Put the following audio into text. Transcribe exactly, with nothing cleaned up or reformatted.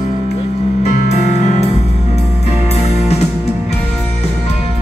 (no speech)